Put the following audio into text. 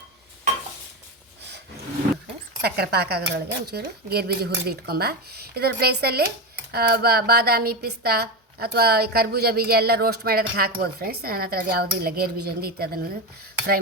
ಸಕ್ಕರೆ ಪಾಕ ಆಗೋದ್ರೊಳಗೆ ಒಂಚೂರು ಗೇರು ಬೀಜ ಹುರಿದು ಇಟ್ಕೊಂಬ. ಇದರ ಪ್ಲೇಸಲ್ಲಿ ಬಾದಾಮಿ, ಪಿಸ್ತಾ ಅಥವಾ ಕರ್ಬೂಜ ಬೀಜ ಎಲ್ಲ ರೋಸ್ಟ್ ಮಾಡೋದಕ್ಕೆ ಹಾಕ್ಬೋದು ಫ್ರೆಂಡ್ಸ್. ನನ್ನ ಹತ್ರ ಅದು ಯಾವುದೂ ಇಲ್ಲ, ಗೇರು ಬೀಜ ಒಂದು ಇತ್ತು, ಅದನ್ನು ಫ್ರೈ.